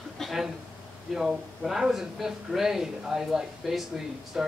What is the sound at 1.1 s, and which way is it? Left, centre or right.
Speech, centre.